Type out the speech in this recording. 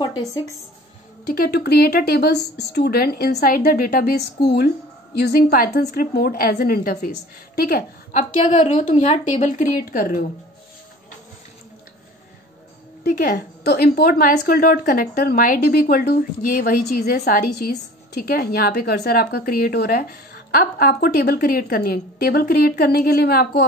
46, ठीक है। To create a table student inside the database school using Python script mode as an interface, ठीक है। अब क्या कर रहे हो तुम, यहाँ टेबल क्रिएट कर रहे हो, ठीक है। तो import MySQL dot connector MyDB equal to, ये वही चीज़ है सारी चीज़, ठीक है। यहाँ पे कर्सर आपका क्रिएट हो रहा है। अब आपको टेबल क्रिएट करनी है। टेबल क्रिएट करने के लिए मैं आपको